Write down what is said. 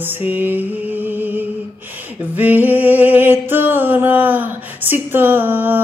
Se Vetona Sita.